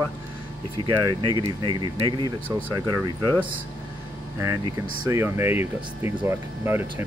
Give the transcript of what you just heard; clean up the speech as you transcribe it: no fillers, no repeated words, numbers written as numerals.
If you go negative, negative, negative, it's also got a reverse. And you can see on there you've got things like motor